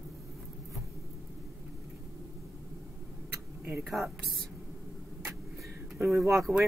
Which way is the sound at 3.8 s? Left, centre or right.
Centre.